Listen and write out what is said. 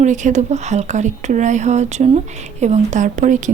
রেখে দেবো হালকা আর একটু ড্রাই হওয়ার জন্য, এবং তারপরে।